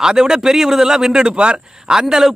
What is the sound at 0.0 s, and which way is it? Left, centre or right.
A man's voice, centre.